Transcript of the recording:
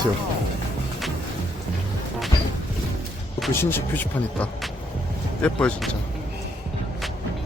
그 신식 표지판 있다. 예뻐요 진짜.